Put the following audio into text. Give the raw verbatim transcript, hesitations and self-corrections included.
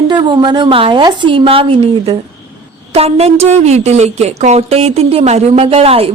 വുമണുമായ സീമ വിനീത്. കണ്ണന്റെ വീട്ടിലേക്ക് കോട്ടയത്തിന്റെ മരുമകളായി.